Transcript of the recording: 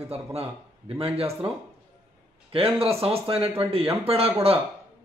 తరఫున డిమాండ్ చేస్తున్నాం. కేంద్ర సంస్థ అయినటువంటి ఎంపెడా కూడా